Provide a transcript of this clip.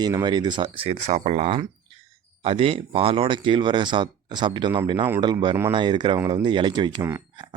இந்த மாதிரி இது சேர்த்து சாப்பிட்லாம். அதே பாலோட கேழ்வரகு சாப்பிட்டுட்டு வந்தோம் அப்படின்னா உடல் பருமனாக இருக்கிறவங்கள வந்து இளைக்க வைக்கும்.